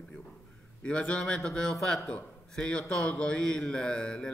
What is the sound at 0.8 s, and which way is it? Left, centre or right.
A man's voice, centre.